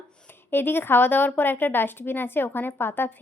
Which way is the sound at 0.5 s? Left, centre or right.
Left.